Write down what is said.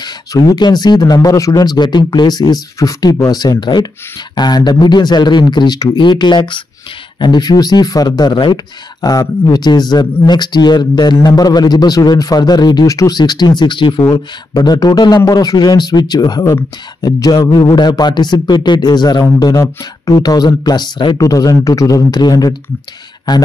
So you can see the number of students getting place is 50%, right? And the median salary increased to 8 lakhs. And if you see further, right, which is next year, the number of eligible students further reduced to 1664, but the total number of students which would have participated is around 2000 plus, right, 2000 to 2300. And